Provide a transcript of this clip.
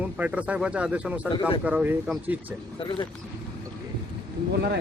Fighter साहेबाच्या आदेशानुसार काम करावं ही एक आमची इच्छा आहे. तुम्ही बोलणार आहे?